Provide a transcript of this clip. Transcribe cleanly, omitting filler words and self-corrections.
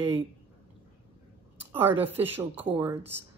Artificial cords.